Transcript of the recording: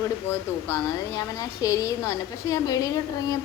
കൂടി പോയി തൂക്കാമെന്ന്. അത് ഞാൻ പറഞ്ഞാൽ ശരിയെന്ന് പറഞ്ഞു. പക്ഷേ ഞാൻ വെളിയിലോട്ടിറങ്ങിയപ്പോൾ.